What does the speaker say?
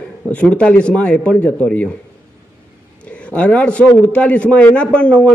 47માં એ પણ જતો રહ્યો. 1848માં એના પણ 99.